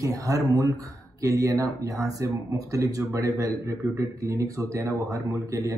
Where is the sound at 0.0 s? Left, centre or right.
Right.